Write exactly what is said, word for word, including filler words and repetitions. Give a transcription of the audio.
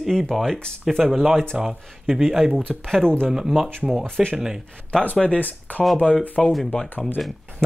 E-bikes, if they were lighter, you'd be able to pedal them much more efficiently. That's where this Kaabo folding bike comes in.